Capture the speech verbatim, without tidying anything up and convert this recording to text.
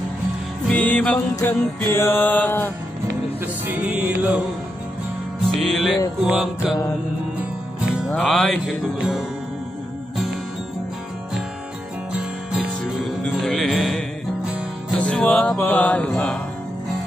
Mi mang kan pia ta si lo si le kuang kan ai he lo. Chu nu le ka suwa pa la.